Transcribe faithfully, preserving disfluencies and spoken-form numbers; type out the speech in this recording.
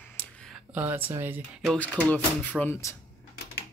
Oh, that's amazing. It looks cooler from the front.